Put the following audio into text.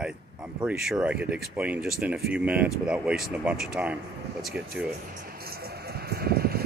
I'm pretty sure I could explain just in a few minutes without wasting a bunch of time. Let's get to it.